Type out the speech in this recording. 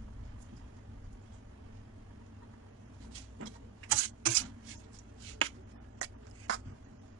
(no speech)